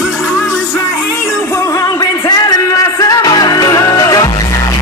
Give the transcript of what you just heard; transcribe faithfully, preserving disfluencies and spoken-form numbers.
I was right and you were wrong, been telling myself all along.